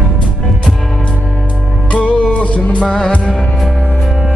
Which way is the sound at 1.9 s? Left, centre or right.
Left.